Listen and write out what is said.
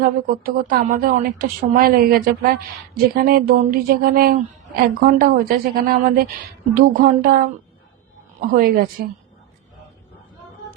এইভাবে করতে করতে আমাদের অনেকটা সময় লেগে গেছে। প্রায় যেখানে দণ্ডি যেখানে 1 ঘন্টা হয়ে যায়, সেখানে আমাদের 2 ঘন্টা হয়ে গেছে।